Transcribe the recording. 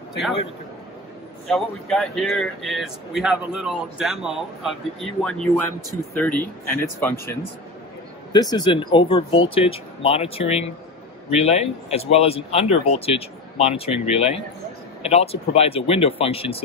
Take it away, Victor. Yeah, what we've got here is we have a little demo of the E1UM230 and its functions. This is an overvoltage monitoring relay as well as an undervoltage monitoring relay. It also provides a window function so